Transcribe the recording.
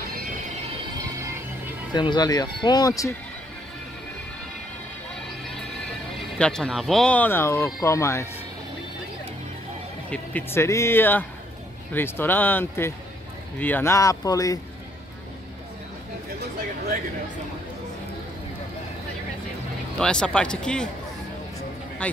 Temos ali a fonte, Piazza Navona, ou qual mais? Aqui pizzeria, restaurante, Via Napoli. Então essa parte aqui, a